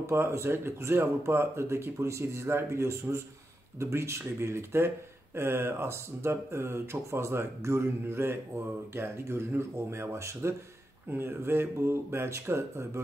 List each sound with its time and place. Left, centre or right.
0.0 s speech: right